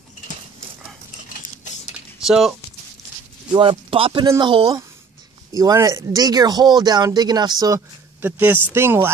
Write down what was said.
So you want to pop it in the hole. You want to dig your hole down, dig enough so that this thing will